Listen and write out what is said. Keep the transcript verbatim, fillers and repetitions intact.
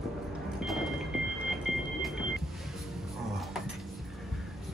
Oh.